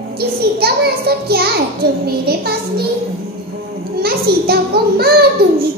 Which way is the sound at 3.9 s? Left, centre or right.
Right.